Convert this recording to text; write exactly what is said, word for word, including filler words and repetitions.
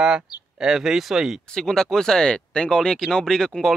É, ver isso aí. Segunda coisa é, tem golinha que não briga com golinha.